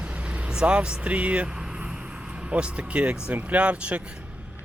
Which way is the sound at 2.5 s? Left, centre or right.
Right.